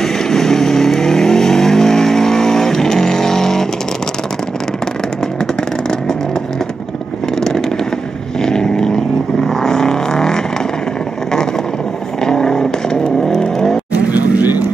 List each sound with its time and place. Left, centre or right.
0.0 s vehicle: centre
7.3 s vehicle: centre
12.2 s vehicle: left
13.9 s vehicle: right
14.4 s vehicle: right